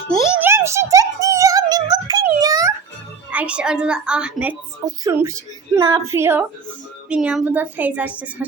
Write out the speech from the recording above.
Yiyeceğim şu tatlı ya, bir bakın ya. Arkadaşlar, orada da Ahmet oturmuş. Ne yapıyor? Bilmiyorum, bu da Feyza işte.